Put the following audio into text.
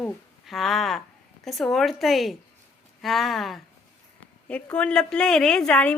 हा, कसं ओढतंय. हा, हे कोण लपलंय रे जाळी?